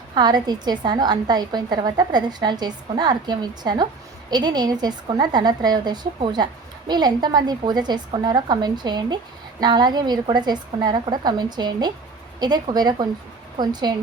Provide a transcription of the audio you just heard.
హారతి ఇచ్చేసాను. అంతా అయిపోయిన తర్వాత ప్రదక్షిణాలు చేసుకున్న అర్ఘ్యం ఇచ్చాను. ఇది నేను చేసుకున్న ధనత్రయోదశి పూజ. మీరు ఎంతమంది పూజ చేసుకున్నారో కమెంట్ చేయండి. నాలాగే మీరు కూడా చేసుకున్నారో కూడా కమెంట్ చేయండి. ఇదే కుబేర కుంచేయండి.